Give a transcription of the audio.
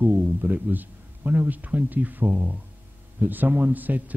School, but it was when I was 24 that someone said to